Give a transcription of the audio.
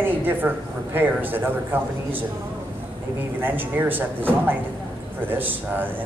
Many different repairs that other companies and maybe even engineers have designed for this.